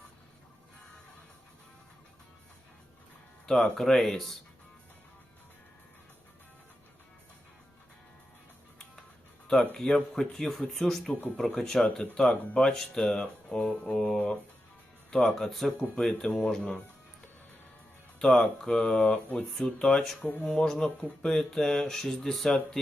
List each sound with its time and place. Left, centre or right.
3.4 s speech: centre
9.8 s speech: centre
10.3 s speech: centre
13.1 s speech: left
13.7 s speech: centre
18.2 s speech: centre